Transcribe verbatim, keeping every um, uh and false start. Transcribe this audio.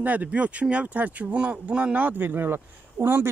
Nədir? Biokimyəvi tərkib buna, buna nə ad vermək olar? Uran.